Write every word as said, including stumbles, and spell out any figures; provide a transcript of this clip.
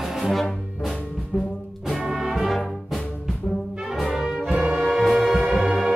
(no speech)